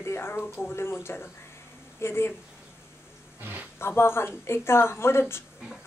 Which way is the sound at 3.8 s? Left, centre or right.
Left.